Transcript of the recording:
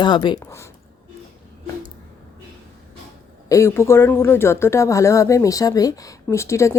হবে। এই উপকরণগুলো যতটা ভালোভাবে মেশাবে মিষ্টিটা।